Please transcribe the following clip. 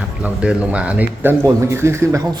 เราเดินลงมาอันนี้ด้านบนเมื่อกี้ขึ้นไปห้อง